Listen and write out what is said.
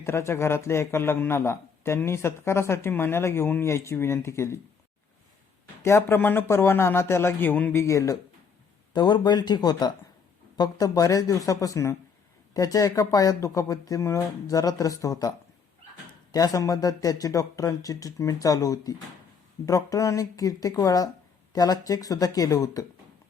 मित्राच्या घरातल्या एका लग्नाला त्यांनी सत्कारासाठी मन्याला घेऊन यायची विनंती केली. त्याप्रमाणं परवा नाना त्याला घेऊन बी गेलं. तवर बैल ठीक होता. फक्त बऱ्याच दिवसापासनं त्याच्या एका पायात दुखापतीमुळं जरा त्रस्त होता. त्या संबंधात त्याची डॉक्टरांची ट्रीटमेंट चालू होती. डॉक्टरांनी कित्येक वेळा त्याला चेकसुद्धा केलं होतं.